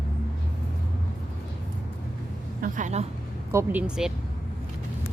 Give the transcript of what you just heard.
เนาะค่ะเนาะ กลบดินเสร็จ